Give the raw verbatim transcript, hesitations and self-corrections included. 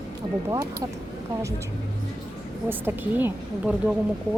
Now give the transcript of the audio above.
Або бархат, кажуть. Ось такі у бордовому кольорі.